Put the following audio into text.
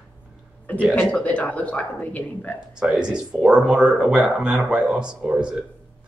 It depends what their diet looks like at the beginning, but. So is this for a moderate amount of weight loss, or is it?